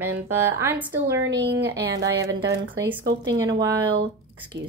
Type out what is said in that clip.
But I'm still learning and I haven't done clay sculpting in a while. Excuse.